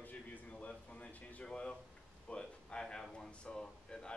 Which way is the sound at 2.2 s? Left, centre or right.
Centre.